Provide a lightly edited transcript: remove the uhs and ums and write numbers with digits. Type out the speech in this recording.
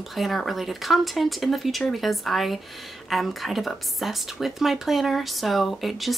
Planner related content in the future because I am kind of obsessed with my planner, so it just